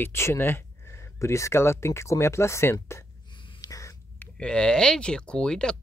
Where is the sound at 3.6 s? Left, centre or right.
Left.